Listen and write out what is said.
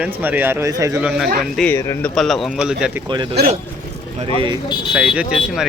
Friends, మరి 60 సైజులో ఉన్నటువంటి రెండు పళ్ళ ఒంగోలు జాతి కోడెదూడ. మరి సైజు వచ్చేసి మరి.